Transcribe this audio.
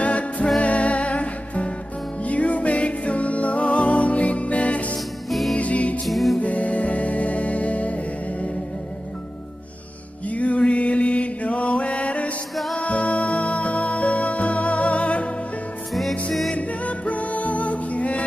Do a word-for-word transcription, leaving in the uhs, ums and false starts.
Prayer. You make the loneliness easy to bear. You really know where to start fixing a broken.